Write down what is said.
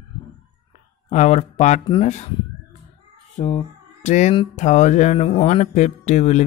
our partner. So 10,150 will